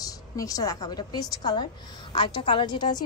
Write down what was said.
নেক্সটটা দেখাবো, এটা পেস্ট কালার। আর একটা কালার যেটা আছে।